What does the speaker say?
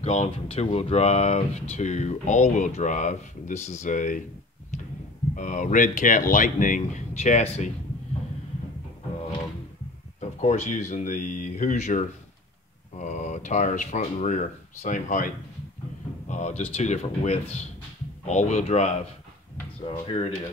Gone from two-wheel drive to all-wheel drive. This is a Redcat Lightning chassis. Of course, using the Hoosier tires front and rear, same height, just two different widths, all-wheel drive. So here it is.